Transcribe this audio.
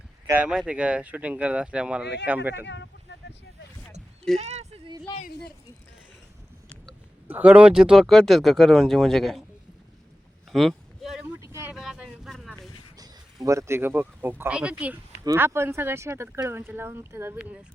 काय माहिती आहे का, शूटिंग करत असल्या मला लय काम भेटत. कडवंची तुला कळतेत का? कडवंची म्हणजे काय? हम्म? एवढी मोठी कॅरी बॅग आता मी भरणार आहे. भरते का बघ हो का? ऐका की, हम्म? आपण सगळ्या शेतात कडवंचे लावून त्याचा बिझनेस.